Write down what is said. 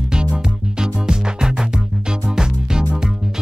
(no speech)